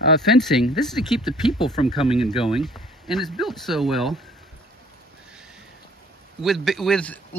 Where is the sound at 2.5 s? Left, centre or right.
Centre.